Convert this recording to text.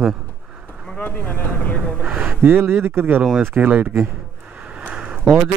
मंगा दी मैंने headlight order. ये दिक्कत कह रहा हूँ मैं इसकी लाइट की। और जो।